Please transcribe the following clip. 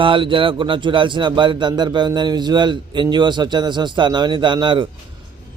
వివాహాలు జరగకుండా చూడాల్సిన బాధ్యత అందరిపై ఉందని విజువల్ ఎన్జీఓ స్వచ్ఛంద సంస్థ నవనీత అన్నారు.